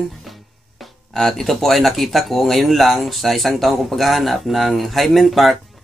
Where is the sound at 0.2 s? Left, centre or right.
Centre.